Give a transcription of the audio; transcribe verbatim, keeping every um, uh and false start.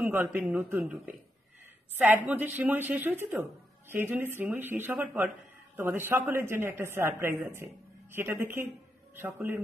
গল্পের নতুন রূপে। স্যাড মধ্যে শ্রীময়ী শেষ হয়েছে তো, সেই জন্য শ্রীময়ী শেষ হওয়ার পর তোমাদের সকলের জন্য একটা সারপ্রাইজ আছে, সেটা দেখে সকলের।